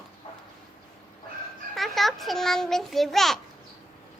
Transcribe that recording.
มาซอกเห็นมันเป็นสีแวก